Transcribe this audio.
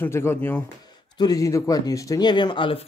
Tygodniu, który dzień dokładnie jeszcze nie wiem, ale w